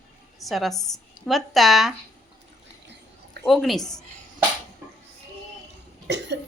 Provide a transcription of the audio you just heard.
સરસ. વત્તા 19.